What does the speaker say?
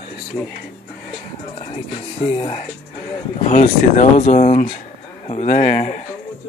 See, you can see, opposed to those ones over there.